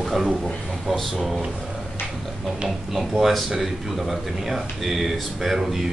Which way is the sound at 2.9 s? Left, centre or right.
Centre.